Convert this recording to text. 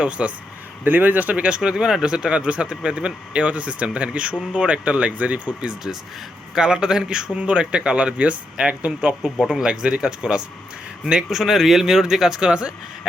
ব্যবস্থা আছে। ডেলিভারি চার্জটা বিকাশ করে দিবেন আর ড্রেসের টাকা ড্রেস হাতে পেয়ে দিবেন। এ হচ্ছে সিস্টেম। দেখেন কি সুন্দর একটা luxury four piece dress. কালারটা দেখেন কি সুন্দর একটা কালার বিএস, একদম top to bottom luxury কাজ করা আছে। নেক পোর্শনে রিয়েল মিরর দিয়ে কাজ করা আছে।